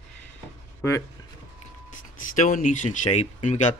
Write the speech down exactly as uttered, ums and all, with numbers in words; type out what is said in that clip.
But still in decent shape, and we got